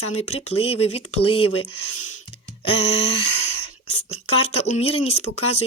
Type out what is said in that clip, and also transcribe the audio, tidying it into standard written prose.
Самі припливи, відпливи. Карта уміреність показує.